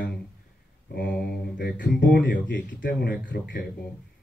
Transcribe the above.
내 근본이 여기에 있기 때문에 그렇게 뭐.